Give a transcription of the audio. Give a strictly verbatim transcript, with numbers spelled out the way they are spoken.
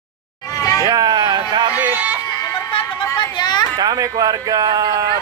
Ya, kami Nomor empat, nomor empat ya. Kami keluarga.